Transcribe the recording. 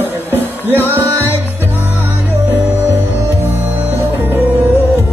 La extraño.